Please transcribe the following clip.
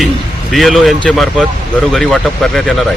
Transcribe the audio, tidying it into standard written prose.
BLO यांचे मार्फत घरोघरी वाटप करण्यात येणार आहे.